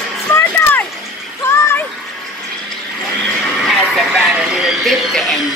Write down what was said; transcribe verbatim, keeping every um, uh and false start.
Smart guy! Hi! That's about a little bit to end.